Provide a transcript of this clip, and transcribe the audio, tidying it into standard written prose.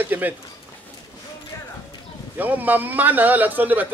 Quelques mètres. Yango mama na yo alakisa nde.